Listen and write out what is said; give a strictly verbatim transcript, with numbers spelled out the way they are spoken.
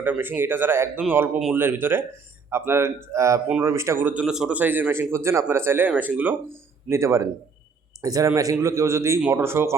একটা মেশিন। এটা যারা একদমই অল্প মূল্যের ভিতরে আপনার পনেরো বিশটা গরুর জন্য ছোটো সাইজের মেশিন খুঁজছেন, আপনারা চাইলে মেশিনগুলো নিতে পারেন। এছাড়া মেশিনগুলো কেউ যদি মোটর সহ।